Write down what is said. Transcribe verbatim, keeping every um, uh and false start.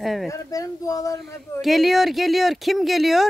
Evet. Yani benim dualarım hep öyle. Geliyor geliyor. Kim geliyor?